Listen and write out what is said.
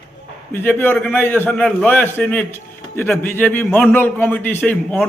BJP অর্গানাইজেশনের lowest unit যেটা BJP Mondal committee, সেই।